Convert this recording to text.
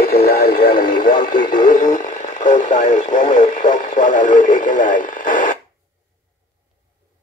89 Germany, 13 Division, call sign is Romeo Fox 189.